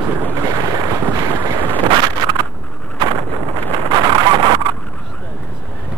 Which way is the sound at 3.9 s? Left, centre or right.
Right.